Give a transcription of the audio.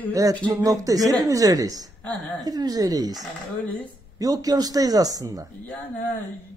Evet, küçük bir noktayız. Gölet. Hepimiz öyleyiz. Yani, evet. Hepimiz öyleyiz. Yani öyleyiz. Bir okyanustayız aslında. Yani.